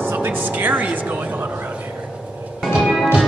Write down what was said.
Something scary is going on around here.